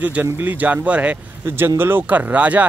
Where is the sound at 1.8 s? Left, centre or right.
Right.